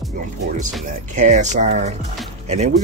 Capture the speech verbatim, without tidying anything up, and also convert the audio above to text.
We're gonna pour this in that cast iron, and then we're